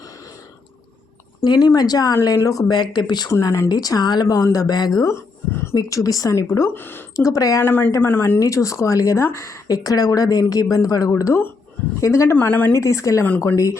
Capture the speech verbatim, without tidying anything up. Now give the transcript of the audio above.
నేను ఈ మధ్య ఆన్లైన్లో ఒక బ్యాగ్ తెప్పించుకున్నానండి. చాలా బాగుంది ఆ బ్యాగు, మీకు చూపిస్తాను ఇప్పుడు. ఇంకా ప్రయాణం అంటే మనం అన్నీ చూసుకోవాలి కదా, ఎక్కడ కూడా దేనికి ఇబ్బంది పడకూడదు. ఎందుకంటే మనం అన్నీ తీసుకెళ్ళామనుకోండి.